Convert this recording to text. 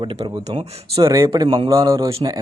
ప్రభుత్వం. సో రేపటి మంగళవారం రోజున.